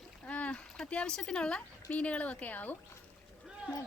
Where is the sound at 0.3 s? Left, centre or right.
Centre.